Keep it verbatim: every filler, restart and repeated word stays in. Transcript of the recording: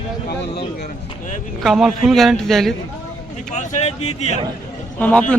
कामाला फुल गॅरंटी द्यायलीत. मग आपलं.